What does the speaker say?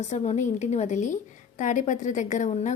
సంవత్సరంలోనే ఇంటిని వదిలి తాడిపత్రి దగ్గర ఉన్న